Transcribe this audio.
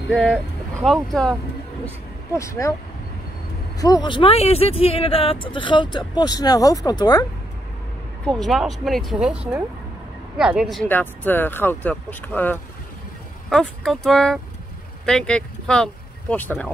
De grote PostNL. Volgens mij is dit hier inderdaad de grote PostNL hoofdkantoor. Volgens mij, als ik me niet vergis nu. Ja, dit is inderdaad het grote hoofdkantoor, denk ik, van PostNL.